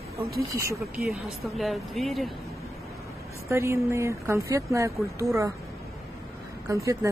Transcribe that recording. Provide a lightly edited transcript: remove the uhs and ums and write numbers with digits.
Вот видите, еще какие оставляют двери старинные. Конфетная культура. Конфетная.